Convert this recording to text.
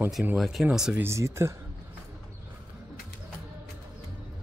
Continua aqui nossa visita.